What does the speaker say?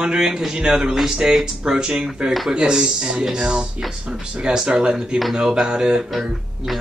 Wondering, because you know the release date's approaching very quickly, and you know, yes, 100%. We gotta start letting the people know about it, or you know.